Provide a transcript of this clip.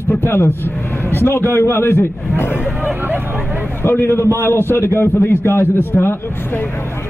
Propellers. It's not going well, is it? Only another mile or so to go for these guys at the start.